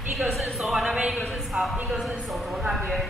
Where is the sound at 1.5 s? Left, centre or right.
Right.